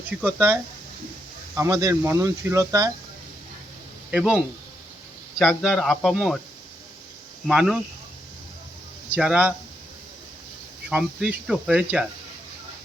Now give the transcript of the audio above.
মানসিকতায়, আমাদের মননশীলতায় এবং চাকদার আপামর মানুষ যারা সম্পৃষ্ট হয়েছে।